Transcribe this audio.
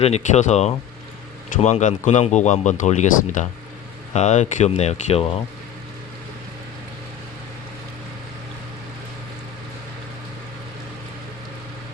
부지런히 키워서 조만간 근황 보고 한번 더 올리겠습니다. 아, 귀엽네요. 귀여워.